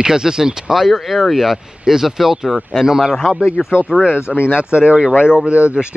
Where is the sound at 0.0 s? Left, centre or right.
Centre.